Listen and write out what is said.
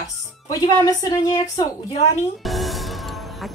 Podíváme se na ně, jak jsou udělaný.